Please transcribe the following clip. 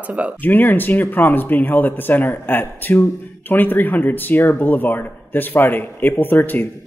To vote. Junior and senior prom is being held at the center at 2300 Sierra Boulevard this Friday, April 13th.